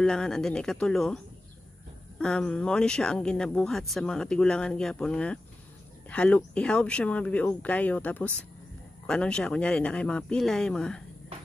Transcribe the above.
And then ikatulo, mao ni siya ang ginabuhat sa mga katigulangan gyapon nga halo ihawb siya, mga bibi, og kayo, tapos kung ano siya, kunyari na kay mga pilay, mga.